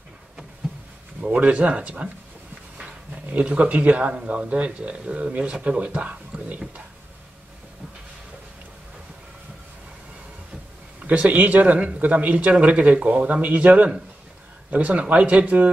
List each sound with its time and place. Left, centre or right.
1.2 s speech: right
3.3 s speech: right
11.1 s speech: right